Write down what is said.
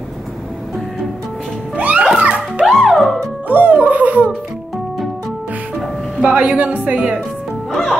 But are you gonna say yes? No.